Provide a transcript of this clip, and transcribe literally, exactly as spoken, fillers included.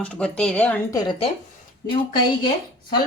ಅಷ್ಟು ಗೊತ್ತೇ ಇದೆ, ಅಂಟಿರುತ್ತೆ. ನೀವು ಕೈಗೆ ಸ್ವಲ್ಪ.